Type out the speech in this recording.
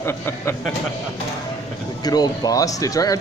Good old Bostitch. Aren't